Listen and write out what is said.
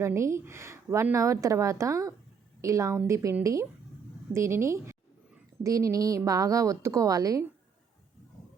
చూడండి, 1 అవర్ తర్వాత ఇలా ఉంది పిండి. దీనిని బాగా ఒత్తుకోవాలి.